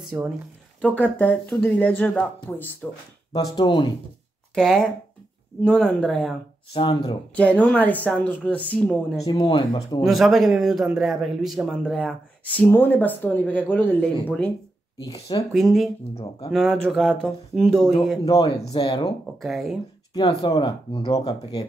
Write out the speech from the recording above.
Tocca a te, tu devi leggere da questo. Bastoni. Che è non Andrea. Sandro. Cioè, non Alessandro, scusa, Simone. Simone Bastoni. Non so perché mi è venuto Andrea, perché lui si chiama Andrea. Simone Bastoni, perché è quello dell'Empoli. Sì. X. Quindi? Non gioca. Non ha giocato. Ndoye. Ndoye 0. Ok. Spinazzola non gioca perché